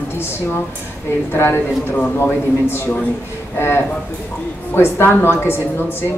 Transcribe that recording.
Tantissimo entrare dentro nuove dimensioni. Quest'anno, anche se non sembra,